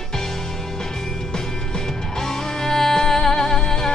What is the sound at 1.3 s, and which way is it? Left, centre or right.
Music, centre.